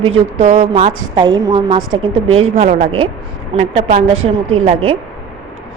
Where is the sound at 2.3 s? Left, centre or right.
Right.